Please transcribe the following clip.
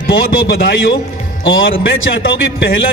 बहुत बहुत बधाई हो। और मैं चाहता हूं कि पहला